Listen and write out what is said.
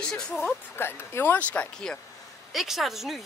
Zit voorop. Kijk, jongens, kijk hier. Ik sta dus nu.